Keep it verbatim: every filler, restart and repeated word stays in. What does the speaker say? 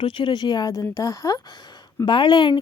ರುಚಿ ರುಚಿಯಾದಂತಹ ಬಾಳೆಹಣ್ಣು.